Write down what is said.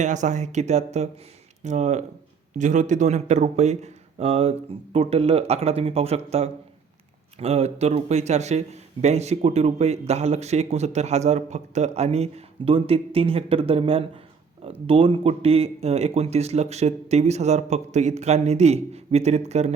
असा आहे की त्यात 0 ते 2 हेक्टर रुपये टोटल आकडा तुम्ही पाहू शकता, तर रुपये 482 कोटी रुपये 10,69,000 फक्त आणि 2 ते 3 हेक्टर दरम्यान 2 कोटी 29 लक्ष 23 हजार फक्त इतका निधी वितरित करण्यात.